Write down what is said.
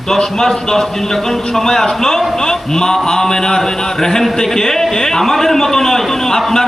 10 মাস 10 দিন যখন সময় আসলো, মা আমেনার রেহেম থেকে আমাদের মতো নয়, আপনার।